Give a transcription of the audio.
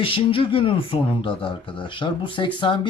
5. günün sonunda da arkadaşlar bu 81